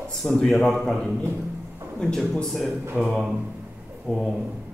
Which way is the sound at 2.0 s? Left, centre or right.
Centre.